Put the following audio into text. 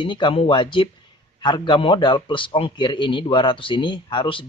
Sini kamu wajib harga modal plus ongkir ini 200 ini harus.